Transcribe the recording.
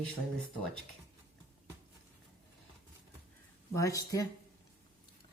Вийшли листочки. Бачите?